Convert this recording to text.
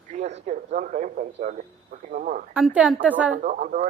డిఎస్సికి exam time పెంచాలి, ఓకేనమ్మా? అంతే అంతే సార్. అంతవరకు.